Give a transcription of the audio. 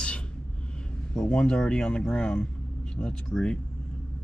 But one's already on the ground, so that's great.